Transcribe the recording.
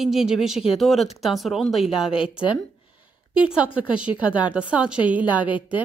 İnce ince bir şekilde doğradıktan sonra onu da ilave ettim. Bir tatlı kaşığı kadar da salçayı ilave ettim.